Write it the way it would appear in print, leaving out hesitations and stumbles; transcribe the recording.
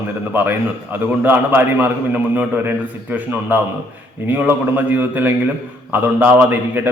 വന്നിരുന്ന് പറയുന്നത്. അതുകൊണ്ടാണ് ഭാര്യമാർക്ക് പിന്നെ മുന്നോട്ട് വരേണ്ട ഒരു സിറ്റുവേഷൻ ഉണ്ടാവുന്നത്. ഇനിയുള്ള കുടുംബജീവിതത്തിലെങ്കിലും അതുണ്ടാവാതെ ഇരിക്കട്ടെ.